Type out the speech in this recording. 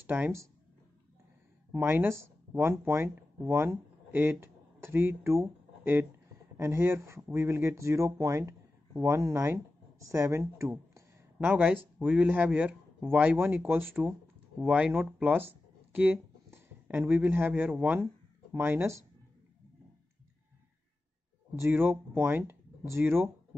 Times minus 1.18328, and here we will get 0.1972. Now guys, we will have here y1 equals to y0 plus k, and we will have here 1 minus 0.0.